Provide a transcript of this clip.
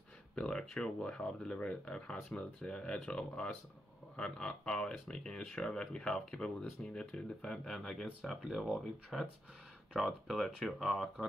Pillar 2 will help deliver enhanced military edge of us and our allies, making sure that we have capabilities needed to defend and against rapidly evolving threats. Throughout Pillar 2, our